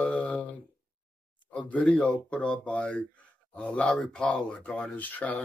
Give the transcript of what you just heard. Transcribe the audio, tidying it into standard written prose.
A video put up by Larry Pollock on his channel.